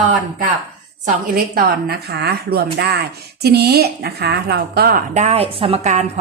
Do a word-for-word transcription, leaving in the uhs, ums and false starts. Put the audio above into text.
อนกับ สอง อิเล็กตรอนนะคะ รวมได้ ทีนี้นะคะเราก็ได้สมการของ